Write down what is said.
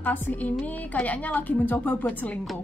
Kasih ini kayaknya lagi mencoba buat selingkuh.